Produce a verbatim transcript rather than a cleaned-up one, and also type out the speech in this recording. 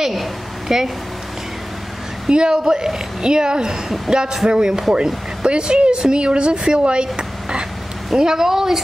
Okay? Yeah, but, yeah, that's very important. But is it just me, or does it feel like we have all these